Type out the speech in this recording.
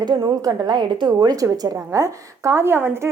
வந்துட்டு நூல்கண்டெல்லாம் எடுத்து ஒழிச்சு வச்சிடுறாங்க. காவியா வந்துட்டு.